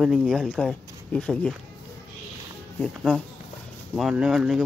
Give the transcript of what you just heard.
नहीं, ये हल्का है, ये सही है। इतना मारने वारने के।